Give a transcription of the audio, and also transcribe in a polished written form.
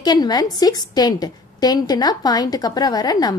Second one 6 tenth. டென்ட்னா பாயிண்ட்டுக்கு அப்புறம் வர நம்பர்.